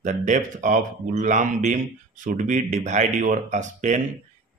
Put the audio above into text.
The depth of glulam beam should be divide your span.